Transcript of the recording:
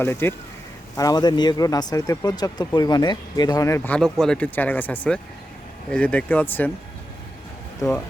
কোয়ালিটির। আর আমাদের নিয়োগ্রো নার্সারিতে পর্যাপ্ত পরিমাণে এ ধরনের ভালো কোয়ালিটির চারা গাছ আছে, এই যে দেখতে পাচ্ছেন। তো।